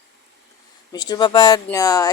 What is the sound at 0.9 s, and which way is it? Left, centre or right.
A woman's voice, centre.